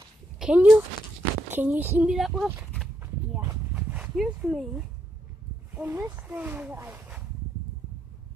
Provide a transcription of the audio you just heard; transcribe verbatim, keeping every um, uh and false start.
Can you, can you see me that well? Yeah. Here's me. And this thing is like.